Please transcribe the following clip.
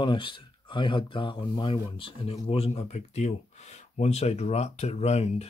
Honest, I had that on my ones and it wasn't a big deal. Once I'd wrapped it round.